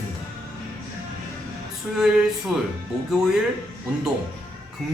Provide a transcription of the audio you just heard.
수요일 술, 목요일 운동,